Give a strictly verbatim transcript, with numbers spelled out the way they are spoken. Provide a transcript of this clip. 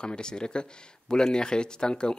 Xamante si rek bu la neexee ci tànk.